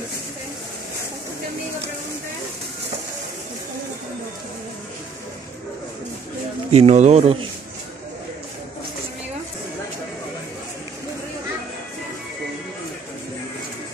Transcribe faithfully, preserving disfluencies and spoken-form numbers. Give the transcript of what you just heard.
Inodoros.